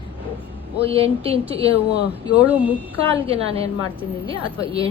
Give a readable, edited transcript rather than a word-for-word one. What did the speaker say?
8 ಇಂಚು, 7.75ಗೆ ನಾನೇನು ಮಾಡ್ತೀನಿ ಇಲ್ಲಿ, ಅಥವಾ.